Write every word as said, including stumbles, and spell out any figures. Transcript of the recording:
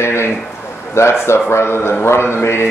That stuff rather than running the meeting.